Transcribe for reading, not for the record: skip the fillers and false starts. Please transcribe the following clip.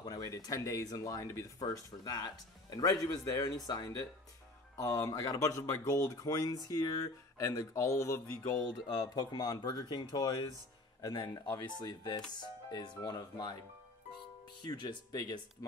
When I waited 10 days in line to be the first for that. And Reggie was there and he signed it. I got a bunch of my gold coins here and all of the gold Pokemon Burger King toys. And then obviously this is one of my hugest, biggest,